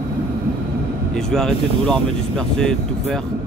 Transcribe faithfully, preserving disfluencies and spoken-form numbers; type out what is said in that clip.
Et je vais arrêter de vouloir me disperser et de tout faire.